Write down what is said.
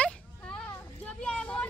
जो भी आएगा।